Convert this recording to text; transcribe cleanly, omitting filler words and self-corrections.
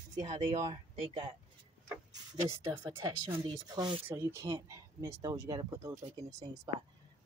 See how they are? They got this stuff attached on these plugs, so you can't miss those. You got to put those back in the same spot.